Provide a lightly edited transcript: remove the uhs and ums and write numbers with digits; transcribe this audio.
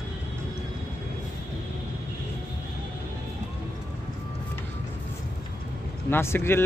नाशिक जिल्ह्यात.